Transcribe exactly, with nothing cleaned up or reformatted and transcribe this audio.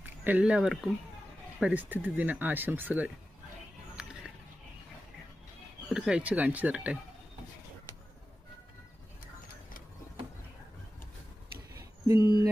എല്ലാവർക്കും പരിസ്ഥിതി ദിന ആശംസകൾ. ഒരു കാഴ്ച കാണിച്ചു തരട്ടെ. ഇതിങ്ങനെ.